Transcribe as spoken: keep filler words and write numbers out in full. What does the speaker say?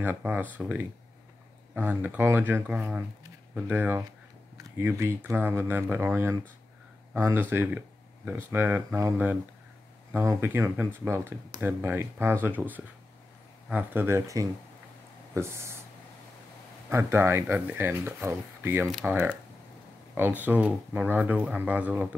Had passed away, and the Collagen clan were there, U B clan were led by Orient, and the Savior that was led, now led, now became a principality led by Pastor Joseph after their king was had died at the end of the empire. Also, Marado and Basil of the